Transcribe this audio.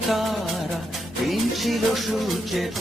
তারা দিন ছিল সূর্যের।